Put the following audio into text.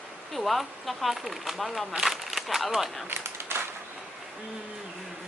ถือว่าราคาสูงกว่าบ้านเราไหมแต่อร่อยนะ